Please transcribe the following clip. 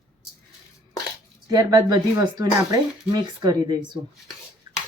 ત્યારબાદ બધી વસ્તુને આપણે મિક્સ કરી દઈશું.